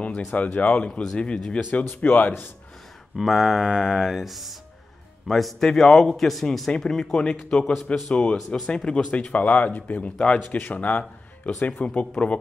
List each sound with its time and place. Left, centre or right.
0.3 s speech: left
1.6 s speech: left
3.2 s a man's voice: centre; by 12.1 s left